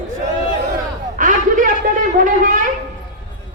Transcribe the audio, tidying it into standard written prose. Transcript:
আর যদি আপনাদের মনে হয়।